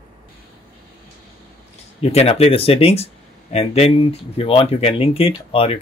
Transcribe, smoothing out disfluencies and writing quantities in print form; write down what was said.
You can apply the settings, and then if you want, you can link it, or you